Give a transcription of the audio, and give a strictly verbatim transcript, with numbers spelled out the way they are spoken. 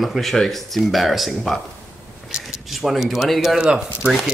I'm not gonna show you because it's embarrassing, but just wondering, do I need to go to the freaking